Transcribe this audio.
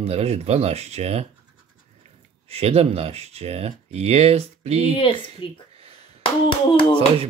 Na razie 12, 17, jest plik. Jest plik. Uuu. Coś.